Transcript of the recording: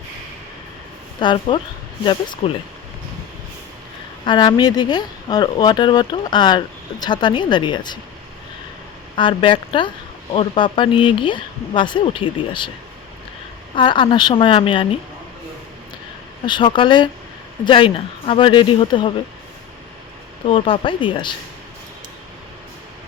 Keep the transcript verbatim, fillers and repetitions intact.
তারপর যাবে স্কুলে। আর আমি এদিকে আর ওয়াটার বটল আর ছাতা নিয়ে দাঁড়িয়ে আছি, আর ব্যাগটা ওর পাপা নিয়ে গিয়ে বাসে উঠিয়ে দিয়ে আসে, আর আনার সময় আমি আনি। আর সকালে যাই না, আবার রেডি হতে হবে, তো ওর পাপাই দিয়ে আসে।